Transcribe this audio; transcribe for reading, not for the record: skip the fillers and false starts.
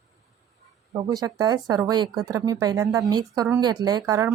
बघू शकताय, सर्व एकत्र मी पहिल्यांदा मिक्स करून घेतले, कारण.